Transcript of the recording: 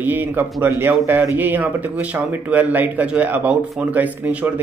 ये इनका पूरा लेआउट है। और ये यहाँ पर देखोगे Xiaomi 12 Lite का जो है अबाउट फोन का स्क्रीनशॉट।